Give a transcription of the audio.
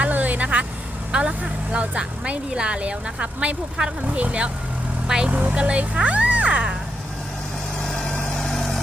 เลยนะคะ เอาละค่ะ เราจะไม่ลีลาแล้วนะคะ ไม่พูดพร่ำทำเพลงแล้ว ไปดูกันเลยค่ะ